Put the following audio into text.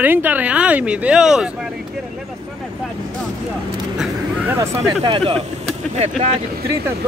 R$ 40, meu Deus! Leva inteira, leva só metade então aqui, ó. Leva só metade, ó. Metade, 32.